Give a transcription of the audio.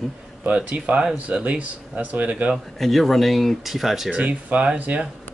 But T5s at least, that's the way to go. And you're running T5s here, right? T5s, yeah.